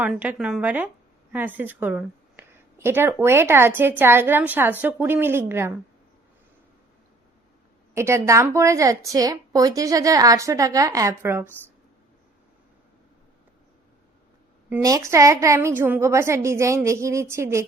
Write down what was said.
Contact নাম্বারে message করুন। এটার ওয়েট আছে 4 গ্রাম 720 মিলিগ্রাম। এটার দাম পড়ে যাচ্ছে 35,800 টাকা অ্যাপ্রক্স। নেক্সট আর একটা আমি ঝুমকো বাসার ডিজাইন দেখিয়ে দিচ্ছি।